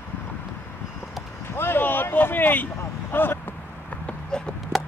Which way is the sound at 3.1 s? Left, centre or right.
Left.